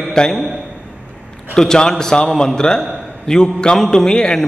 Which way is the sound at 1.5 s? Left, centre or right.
Centre.